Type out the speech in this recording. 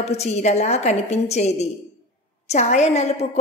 చీరలా కనిపించేది. ఛాయ నలుపు.